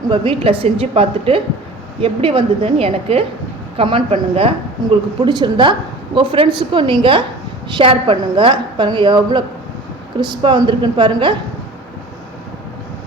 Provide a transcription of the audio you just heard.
உங்கள் வீட்டில் செஞ்சு பார்த்துட்டு எப்படி வந்ததுன்னு எனக்கு கமெண்ட் பண்ணுங்கள். உங்களுக்கு பிடிச்சிருந்தா உங்கள் ஃப்ரெண்ட்ஸுக்கும் நீங்கள் ஷேர் பண்ணுங்கள். பாருங்கள், எவ்வளோ கிறிஸ்பாக வந்திருக்குன்னு பாருங்கள்.